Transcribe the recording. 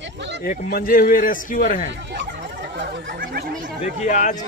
एक मंजे हुए रेस्क्यूअर हैं। देखिए आज।